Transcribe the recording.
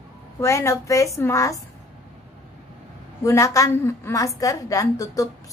Wear a face mask. Gunakan masker dan tutup.